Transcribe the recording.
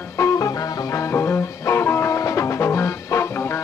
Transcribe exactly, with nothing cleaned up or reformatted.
(no speech)